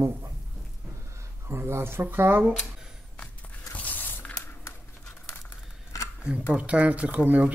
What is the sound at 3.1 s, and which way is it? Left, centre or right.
Biting, centre.